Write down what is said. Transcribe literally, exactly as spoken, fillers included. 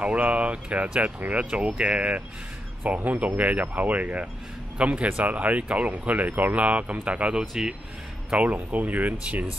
口啦，其實即係同一組嘅防空洞嘅入口嚟嘅。咁其實喺九龍區嚟講啦，咁大家都知九龍公園前。